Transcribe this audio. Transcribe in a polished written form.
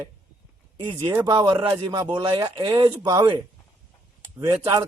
એ જે ભાવ હરાજીમાં બોલાયા એ જ ભાવે વેચાણ.